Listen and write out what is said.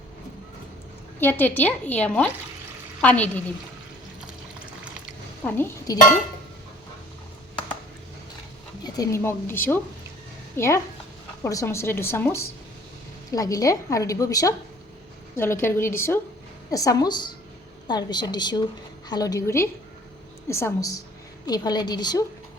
ইয়াতে এতিয়া এয়া মই পানী দি দিম। পানী দি দিলোঁ। ইয়াতে নিমখ দিছোঁ, এয়া সৰু চামুচেৰে 2 চামুচ, লাগিলে আৰু দিব পিছত। জলকীয়াৰ গুড়ি দিছোঁ এচামুচ, তাৰপিছত দিছোঁ হালধি গুড়ি এচামুচ, এইফালে দি দিছোঁ।